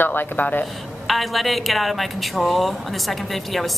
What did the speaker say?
Not like about it? I let it get out of my control. On the second 50, I was